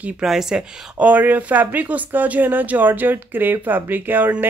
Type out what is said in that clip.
की प्राइस है। और फैब्रिक उसका जो है ना georgette crepe fabric है और।